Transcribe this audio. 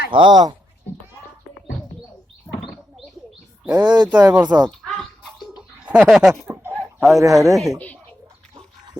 হ্যাঁ, এই তো এবার। হায় রে হায় রে।